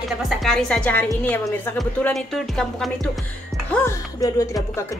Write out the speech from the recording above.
Kita masak kari saja hari ini ya pemirsa. Kebetulan itu di kampung kami itu dua-dua tidak buka kedai.